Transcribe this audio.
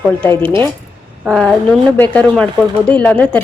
ಕೊಳ್ತಾ ಇದ್ದೀನಿ. ನುಣ್ಣಗೆ ಬೇಕಾದ್ರೂ ಮಾಡ್ಕೊಳ್ಬೋದು, ಇಲ್ಲಾಂದರೆ.